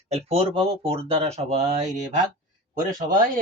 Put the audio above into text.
তাহলে ফোর পাবো। ফোর দ্বারা সবাই রে ভাগ করে সবাই।